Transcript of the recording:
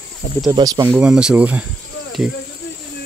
अभी तो बस पंगू में मसरूफ़ है, ठीक।